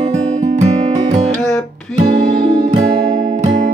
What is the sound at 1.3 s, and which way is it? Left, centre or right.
Music, centre.